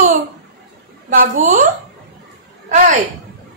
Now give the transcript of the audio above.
বাবু, এই।